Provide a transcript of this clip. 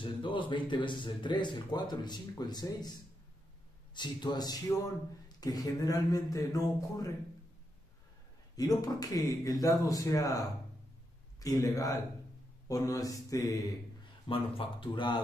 El 2, 20 veces el 3, el 4, el 5, el 6. Situación que generalmente no ocurre. Y no porque el dado sea ilegal o no esté manufacturado.